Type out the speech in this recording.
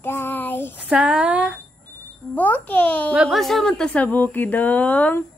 Guys. Sa Bukid. Mag-unsa man ta sa bukid, dong?